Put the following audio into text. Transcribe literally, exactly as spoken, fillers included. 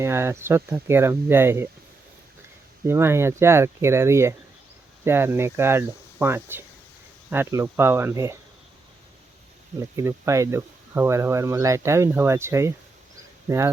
આ ચોથા કેરામાં જાય છે, જેમાં અહીંયા ચાર કેરા રહ્યા, ચાર ને એક આઠ પાંચ, આટલું પાવાનું છે. એટલે કીધું પાઈ દઉં. સવાર સવારમાં લાઇટ આવીને હવા છ ને.